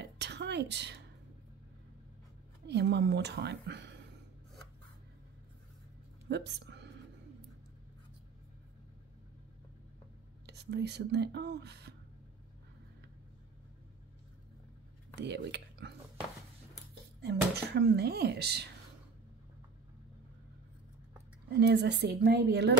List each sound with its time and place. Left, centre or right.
0.0 s a sound: right
2.7 s speech: right
6.2 s a woman's voice: right
10.4 s speech: right
15.1 s speech: right
17.2 s speech: right
21.5 s speech: right